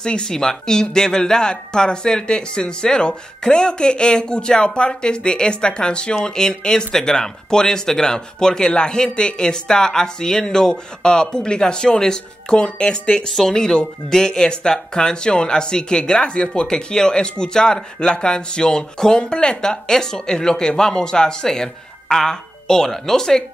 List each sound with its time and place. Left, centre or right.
0.0 s speech: centre
13.3 s speech: centre